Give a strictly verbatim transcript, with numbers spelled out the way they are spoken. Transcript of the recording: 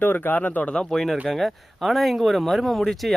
ஒரு காரணத்தோட தான் போயின்னு இருக்காங்க. ஆனால் இங்கே ஒரு மர்மம் முடிச்சு.